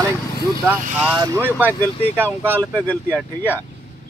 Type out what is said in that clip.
ᱡᱩᱛ ᱫᱟ᱾ ᱟᱨ ᱱᱩᱭ ᱚᱠᱟᱭ ᱜᱟᱹᱞᱛᱤ ᱠᱟᱜ, ᱚᱱᱠᱟ ᱟᱞᱚᱯᱮ ᱜᱟᱹᱞᱛᱤᱭᱟ, ᱴᱷᱤᱠ ᱜᱮᱭᱟ?